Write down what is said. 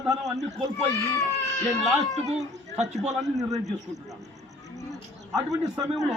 ధనం అన్ని కోల్పోయి నేను లాస్ట్కు చచ్చిపోవాలని నిర్ణయం చేసుకుంటున్నాను. అటువంటి సమయంలో.